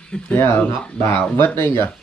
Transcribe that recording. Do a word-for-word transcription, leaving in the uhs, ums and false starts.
Thế à, bà cũng vất đấy nhỉ?